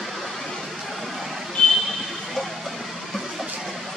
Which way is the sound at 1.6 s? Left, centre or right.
Centre.